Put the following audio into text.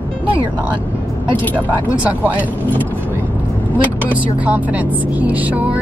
No, you're not. I take that back. Luke's not quiet. Luke boosts your confidence. He sure